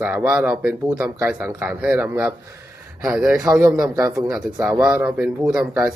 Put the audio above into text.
ษาว่าเราเป็นผู้ทำกายสังขารให้รำงับ หายใจเข้าย่อมทำการฝึกหัดศึกษาว่าเราเป็นผู้ทำกาย